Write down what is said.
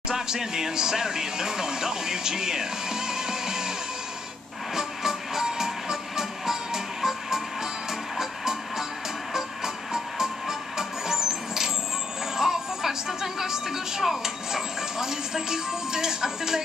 Sox Indians, Saturday at noon on WGN. O, popatrz, to ten gość z tego show. On jest taki chudy, a tyle.